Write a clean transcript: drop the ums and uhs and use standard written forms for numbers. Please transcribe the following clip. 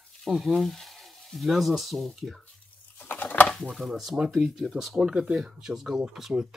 Угу. Для засолки. Вот она, смотрите, это сколько ты? Сейчас головку посмотрю.